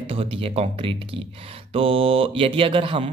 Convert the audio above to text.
होती है कंक्रीट की। तो यदि अगर हम